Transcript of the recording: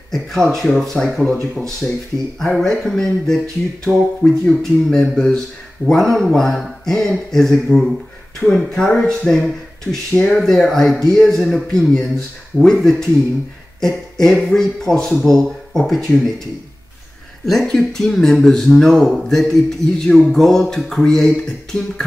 a culture of psychological safety, I recommend that you talk with your team members one-on-one and as a group to encourage them to share their ideas and opinions with the team at every possible opportunity. Let your team members know that it is your goal to create a team